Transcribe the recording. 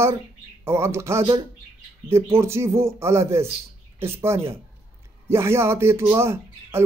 أو عبد القادر، ديبورتيفو ألافيس إسبانيا. يحيى عطية الله.